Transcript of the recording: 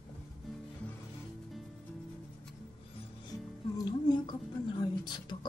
Ну, мне как бы нравится пока.